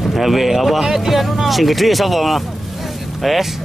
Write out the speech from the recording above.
Gawe apa? Sing gede sapa? Wes.